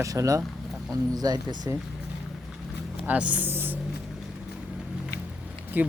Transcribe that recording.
হলো, এখন যাইতেছে। আজ কি।